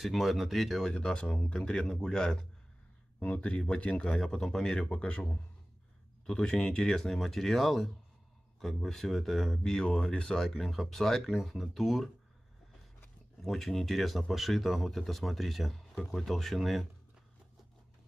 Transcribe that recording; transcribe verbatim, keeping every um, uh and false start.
Седьмой одна третья у Adidas, он конкретно гуляет внутри ботинка. Я потом померю, покажу. Тут очень интересные материалы. Как бы все это био, recycling, upcycling, натур. Очень интересно пошито. Вот это смотрите, какой толщины.